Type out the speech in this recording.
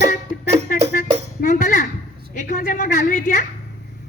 তাক তাক তাক তাক, গম পালা? এইখন যে মই গালো এতিয়া।